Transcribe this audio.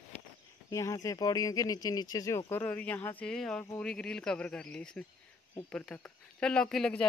यहाँ से पौड़ियों के नीचे नीचे से होकर और यहाँ से और पूरी ग्रिल कवर कर ली इसने ऊपर तक। चल लौकी लग जा।